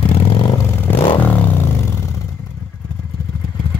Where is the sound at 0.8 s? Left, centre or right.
Left.